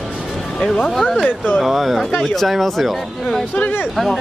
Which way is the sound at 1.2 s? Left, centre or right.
Left.